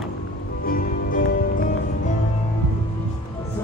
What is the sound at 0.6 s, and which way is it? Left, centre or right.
Music, left.